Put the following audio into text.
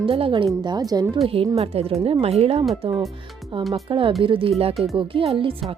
ಗೊಂದಲಗಳಿಂದ ಜನರು ಏನು ಮಾಡ್ತಾಯಿದ್ರು ಅಂದರೆ, ಮಹಿಳಾ ಮತ್ತು ಮಕ್ಕಳ ಅಭಿವೃದ್ಧಿ ಇಲಾಖೆಗೆ ಹೋಗಿ ಅಲ್ಲಿ.